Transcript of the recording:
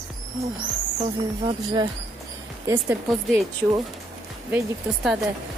Powiem wam, że jestem po zdjęciu. Wynik dostanę.